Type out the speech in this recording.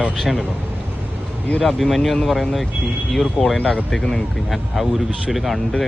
പക്ഷേ ഉണ്ടല്ലോ, ഈ ഒരു അഭിമന്യു എന്ന് പറയുന്ന വ്യക്തി ഈ ഒരു കോളേജിന്റെ അകത്തേക്ക് നിങ്ങൾക്ക് ഞാൻ ആ ഒരു വിഷ്വൽ കണ്ടു.